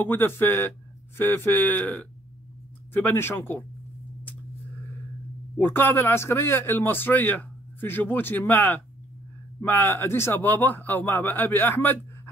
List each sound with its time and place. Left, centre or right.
0.0 s speech: left
5.6 s speech: left